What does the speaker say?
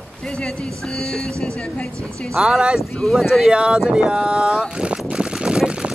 谢谢技师，谢谢佩奇，谢谢。好，来，我这里哦，这里哦。